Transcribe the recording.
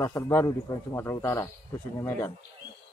Klaster baru di Provinsi Sumatera Utara, khususnya Medan.